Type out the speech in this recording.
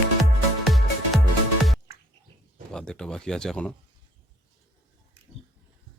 হয়েছে, তো অর্ধেকটা বাকি আছে এখনও।